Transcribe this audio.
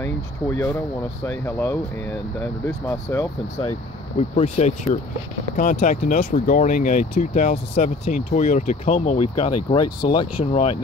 Toyota. I want to say hello and introduce myself and say we appreciate your contacting us regarding a 2017 Toyota Tacoma. We've got a great selection right